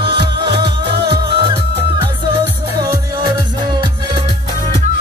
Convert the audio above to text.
از آسمان آرزو.